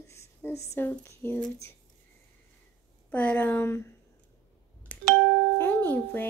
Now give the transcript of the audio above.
This is so cute. But anyway.